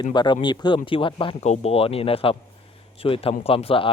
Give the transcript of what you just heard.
บารมีเพิ่มที่วัดบ้านเก่าบอนี่นะครับ ช่วยทำความสะอาด